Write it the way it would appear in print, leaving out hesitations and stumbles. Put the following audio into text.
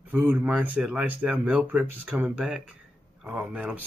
Food, mindset, lifestyle, meal preps is coming back. Oh man, I'm